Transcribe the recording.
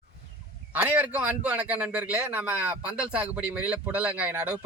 அனைவருக்கும் அன்பு வணக்கம் நண்பர்களே. நம்ம பந்தல் சாகுபடி முறையில் புடலங்காய் நடவு.